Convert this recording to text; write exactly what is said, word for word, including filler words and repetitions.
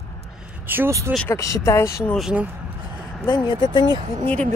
чувствуешь, как считаешь нужным. Да нет, это не, не ребенок.